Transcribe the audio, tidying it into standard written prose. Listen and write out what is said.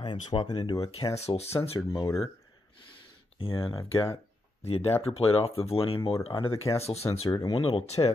I am swapping into a Castle censored motor, and I've got the adapter plate off the Velineon motor onto the Castle censored. And one little tip,